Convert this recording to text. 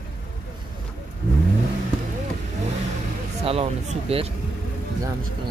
Saloni super. Zamish.